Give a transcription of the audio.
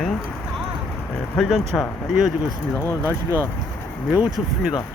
8년차 이어지고 있습니다. 오늘 날씨가 매우 춥습니다.